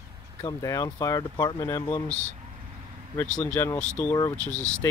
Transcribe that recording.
Come down, fire department emblems, Richland General Store, which is a state.